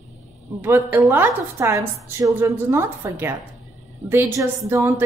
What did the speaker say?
But a lot of times children do not forget. They just don't